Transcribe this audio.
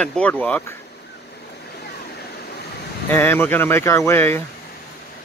Boardwalk, and we're going to make our way.